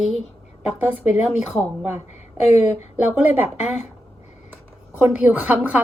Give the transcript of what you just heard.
ดรสเปเลอร์มีของว่ะ เออ เราก็เลยแบบอ่ะ คนผิวคล้ำๆ